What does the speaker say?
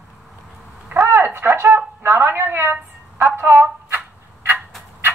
Good. Stretch up, not on your hands. Up tall.